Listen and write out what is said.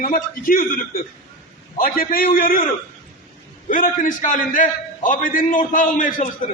Yayınlamak iki yüzlülüktür. AKP'yi uyarıyoruz. Irak'ın işgalinde ABD'nin ortağı olmaya çalıştınız.